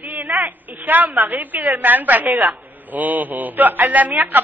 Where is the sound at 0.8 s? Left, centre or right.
Right.